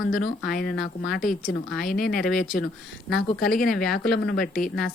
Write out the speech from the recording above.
ఆయన నాకు మాట ఇచ్చెను, ఆయనే నెరవేర్చును. నాకు కలిగిన వ్యాకులమును బట్టి నా